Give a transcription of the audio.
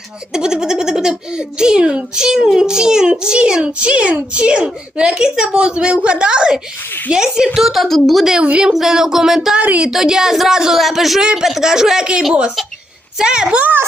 Тин, чин, чин, чин, чин, чин. Ну який це бос, ви вгадали? Якщо тут от буде ввімкнено коментарі, то я зразу напишу і підкажу, який бос. Це бос!